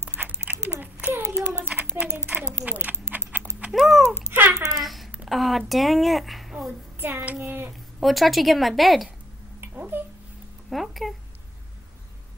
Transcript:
Oh my god, you almost fell into the void. No! Haha. Oh, dang it. Oh, dang it. Well, try to get my bed. Okay. Okay.